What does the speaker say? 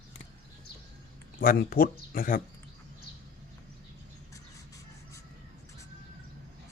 วันพุธนะครับ